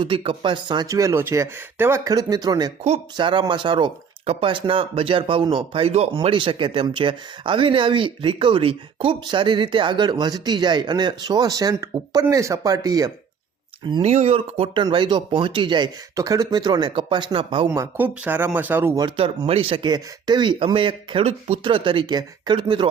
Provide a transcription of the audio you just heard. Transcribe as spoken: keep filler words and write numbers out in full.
સુધી કપાસ સાચવેલો છે તેવા ખેડૂત મિત્રોને ખૂબ સારામાં સારો કપાસના બજાર ભાવનો ફાયદો મળી શકે તેમ છે. આવીને આવી રિકવરી ખૂબ સારી રીતે આગળ વધતી જાય અને સો સેન્ટ ઉપરની સપાટીએ New York cotton વાયદો પહોંચી જાય તો ખેડૂત મિત્રોને કપાસના ભાવમાં ખૂબ સારામાં સારું વળતર મળી શકે તેવી અમે એક ખેડૂત પુત્ર તરીકે ખેડૂત મિત્રો.